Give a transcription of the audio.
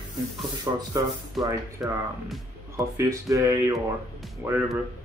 In professional stuff like office day or whatever.